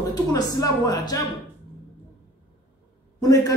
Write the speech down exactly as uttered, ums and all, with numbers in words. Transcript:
Tuko na silaha wa ajabu. Mnaika.